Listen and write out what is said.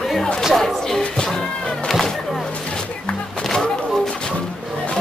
Just.